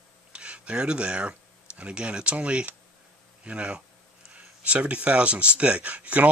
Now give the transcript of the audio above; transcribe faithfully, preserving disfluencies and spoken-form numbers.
There to there. And again, it's only, you know, seventy thousandths thick. You can